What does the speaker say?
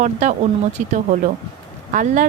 পর্দা উন্মোচিত হলো। আল্লাহর।